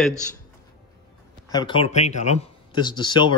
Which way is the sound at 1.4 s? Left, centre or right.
Centre.